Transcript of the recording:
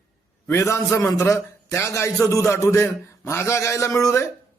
वेदांचं मंत्र त्या गायीचं दूध आटू दे, माझ्या गायीला मिळू दे.